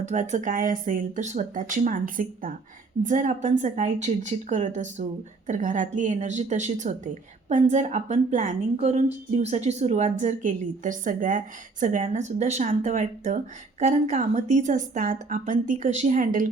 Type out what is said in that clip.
महत्त्वाचं काय असेल तर स्वतःची मानसिकता. जर आपण सकाळी चिडचिड करत असू तर घरातली एनर्जी तशीच होते. पण जर आपण प्लॅनिंग करून दिवसाची सुरुवात जर केली तर सगळ्यांनासुद्धा शांत वाटतं, कारण कामं तीच असतात, आपण ती कशी हँडल.